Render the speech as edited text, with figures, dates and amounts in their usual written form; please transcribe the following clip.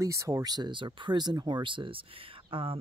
Police horses or prison horses.